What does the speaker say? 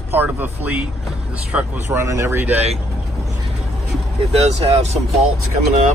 Part of a fleet. This truck was running every day. It does have some faults coming up.